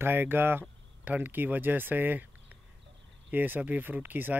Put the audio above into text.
उठाएगा ठंड की वजह से। ये सभी फ्रूट की साइज।